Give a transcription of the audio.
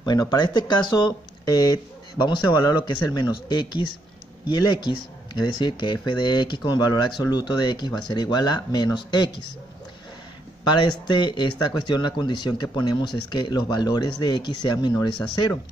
Bueno, para este caso vamos a evaluar lo que es el menos x y el x, es decir, que f de x con el valor absoluto de x va a ser igual a menos x. Para esta cuestión la condición que ponemos es que los valores de x sean menores a 0.